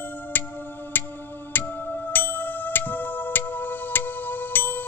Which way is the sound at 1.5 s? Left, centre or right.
Left.